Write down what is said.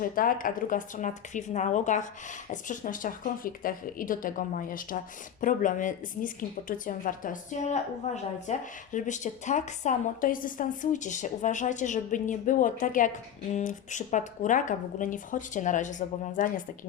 Tak, a druga strona tkwi w nałogach, sprzecznościach, konfliktach i do tego ma jeszcze problemy z niskim poczuciem wartości, ale uważajcie, żebyście tak samo, to jest dystansujcie się, uważajcie, żeby nie było tak jak w przypadku raka, w ogóle nie wchodźcie na razie zobowiązania z takimi.